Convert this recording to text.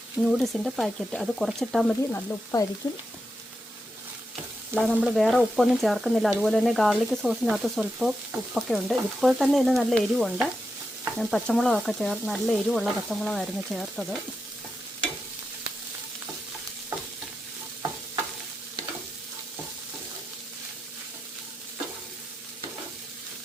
നൂഡിൽസിന്റെ packet. അത് കുറച്ചിട്ടാൽ മതി, നല്ല ഉപ്പായിരിക്കും. അല്ലാതെ നമ്മൾ വേറെ ഉപ്പൊന്നും ചേർക്കുന്നില്ല. അതുപോലെ തന്നെ ഗാർലിക് സോസിനകത്ത് സ്വല്പം ഉപ്പൊക്കെ ഉണ്ട്. ഇപ്പോൾ തന്നെ ഇതിന് നല്ല എരിവുണ്ട്. ഞാൻ പച്ചമുളകൊക്കെ നല്ല എരിവുള്ള പച്ചമുളകായിരുന്നു ചേർത്തത്.